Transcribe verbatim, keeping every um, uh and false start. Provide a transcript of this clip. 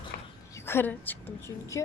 Yukarı çıktım çünkü.